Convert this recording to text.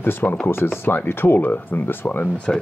This one, of course, is slightly taller than this one, and so